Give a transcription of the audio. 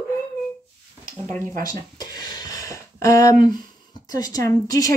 Dobra, nieważne. Coś chciałam. Dzisiaj.